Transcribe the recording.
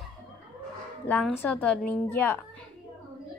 蓝色的灵药。